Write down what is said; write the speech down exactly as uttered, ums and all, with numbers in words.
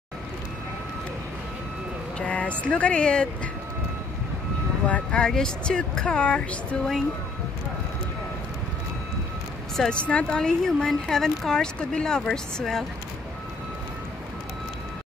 Just look at it. What are these two cars doing? So it's not only human, heaven cars could be lovers as well.